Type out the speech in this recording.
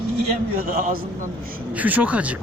Yiyemiyor da ağzından düşürüyor. Şu çok acık.